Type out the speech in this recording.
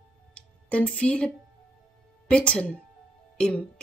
Denn viele bitten im